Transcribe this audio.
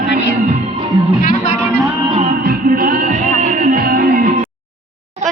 તો.